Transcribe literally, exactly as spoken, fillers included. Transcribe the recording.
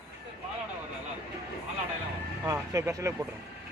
பாலாடை வரும், நல்லா இருக்கும். பாலாடையெல்லாம் வரும். ஆ சரி, ஸ்பெஷலே போட்டுருங்க.